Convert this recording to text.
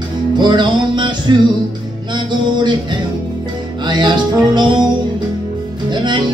Put on my suit and I go to town. I ask for a loan, and I.